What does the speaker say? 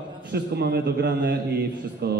Wszystko mamy dograne i wszystko.